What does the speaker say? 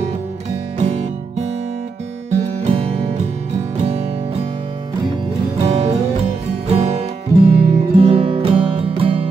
To you. We will never be apart.